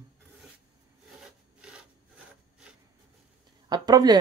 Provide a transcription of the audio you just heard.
Отправляем.